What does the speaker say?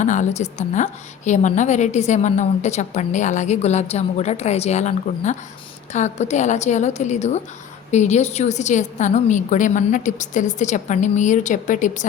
అని ఆలోచిస్తున్నా. ఏమన్నా వెరైటీస్ ఏమన్నా ఉంటే చెప్పండి. అలాగే గులాబ్ జాము కూడా ట్రై చేయాలనుకుంటున్నా. కాకపోతే ఎలా చేయాలో తెలీదు. వీడియోస్ చూసి చేస్తాను. మీకు కూడా ఏమన్నా టిప్స్ తెలిస్తే చెప్పండి. మీరు చెప్పే టిప్స్.